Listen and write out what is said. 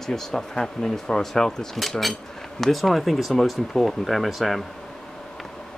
Of stuff happening as far as health is concerned. This one I think is the most important, MSM.